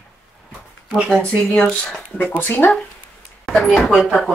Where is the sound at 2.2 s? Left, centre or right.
Left.